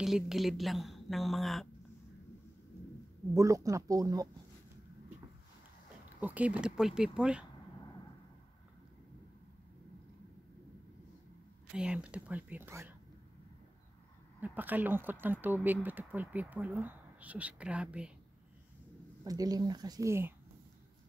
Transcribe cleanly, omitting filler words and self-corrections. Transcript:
Gilid-gilid lang ng mga bulok na puno. Okay, beautiful people. Ayan, beautiful people. Napakalungkot ng tubig, beautiful people. Oh, sus, grabe. Padilim na kasi eh.